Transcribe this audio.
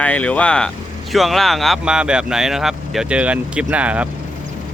หรือว่าช่วงล่างอัพมาแบบไหนนะครับ เดี๋ยวเจอกันคลิปหน้าครับ